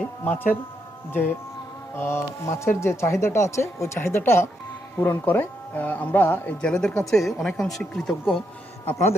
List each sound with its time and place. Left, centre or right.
0.3 s speech: left
6.7 s speech: centre
8.9 s speech: left